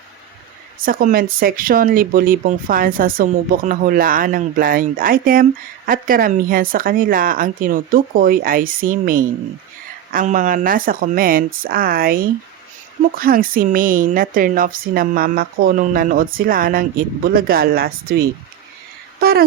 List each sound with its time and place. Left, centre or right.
0.8 s speech: right